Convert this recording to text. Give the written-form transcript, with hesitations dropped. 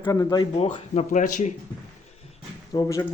Не дай Бог, на плечі. То вже.